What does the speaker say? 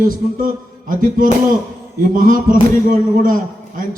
చేసుకుంటూ అతి త్వరలో ఈ మహాప్రహరీ గోడను కూడా ఆయన.